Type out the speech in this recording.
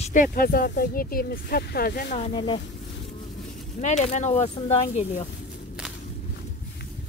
İşte pazarda yediğimiz taptaze naneler. Menemen Ovası'ndan geliyor.